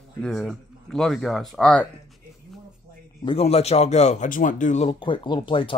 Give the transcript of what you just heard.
Yeah. Love you guys. All right. We're going to let y'all go. I just want to do a little quick little playtime.